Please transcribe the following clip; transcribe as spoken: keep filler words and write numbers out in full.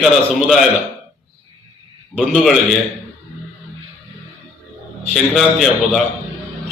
ಸಮುದಾಯದ ಬಂಧುಗಳಿಗೆ ಸಂಕ್ರಾಂತಿ ಹಬ್ಬದ.